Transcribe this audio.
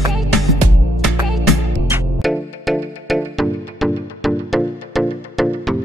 (no speech)